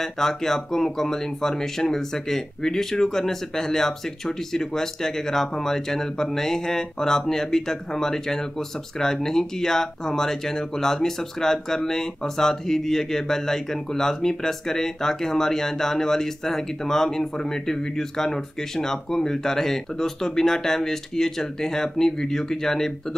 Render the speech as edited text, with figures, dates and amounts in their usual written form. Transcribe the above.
ताकि आपको मुकम्मल इन्फॉर्मेशन मिल सके। वीडियो शुरू करने से पहले आपसे एक छोटी सी रिक्वेस्ट है कि अगर आप हमारे चैनल पर नए हैं और आपने अभी तक हमारे चैनल को सब्सक्राइब नहीं किया तो हमारे चैनल को लाजमी सब्सक्राइब कर लें और साथ ही दिए गए बेल आइकन को लाजमी प्रेस करें ताकि हमारी आइंदा आने वाली इस तरह की तमाम इंफॉर्मेटिव वीडियोस का नोटिफिकेशन आपको मिलता रहे। तो दोस्तों, बिना टाइम वेस्ट किए चलते हैं अपनी वीडियो की जानिब। तो।